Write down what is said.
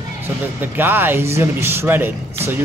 So the guy, he's going to be shredded. So you're